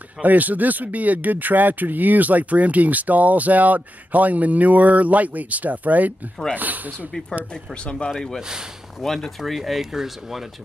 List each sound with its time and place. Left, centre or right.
0.2 s speech: right
7.1 s speech: centre
7.5 s speech: left
8.4 s speech: centre
9.0 s speech: centre